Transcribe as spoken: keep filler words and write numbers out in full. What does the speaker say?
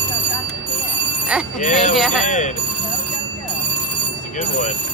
Yeah, we did. It's a good one.